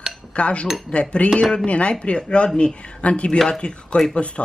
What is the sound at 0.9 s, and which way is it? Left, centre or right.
A woman's voice, left.